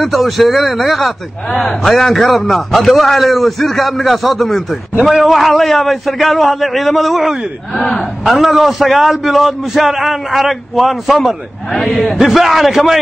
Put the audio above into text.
Inta uu sheeganaya naga qaatay ayaan ka rabnaa. Hadda waxaa la yidhi wasiirka amnigaa soo damiintay. Nimayo, waxaan la yaabay sarkaal u hadlay ciidamada, wuxuu yidhi: "Annagoo 9 bilood mushaar aan arag waan soo marnay, difaacana kama."